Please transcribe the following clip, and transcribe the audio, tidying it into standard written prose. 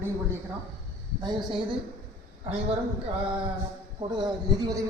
முடிவு பண்ணியிருக்கிறோம். தயவுசெய்து அனைவரும் நிதி உதவி.